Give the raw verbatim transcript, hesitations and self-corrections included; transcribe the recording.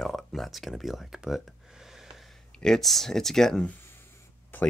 That's gonna be like, but it's, it's getting